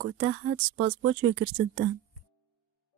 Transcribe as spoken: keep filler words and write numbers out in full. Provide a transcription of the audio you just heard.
کۆتا هات، سوپاس بۆ گوێگرتنتان.